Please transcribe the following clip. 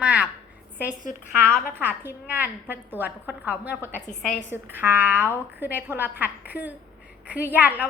มาบใส่ชุดขาวนะคะ ทีมงานเพิ่นตรวจคนเข้าเมืองเพิ่นก็สิใส่ชุดขาว คือในโทรทัศน์ คือยานอ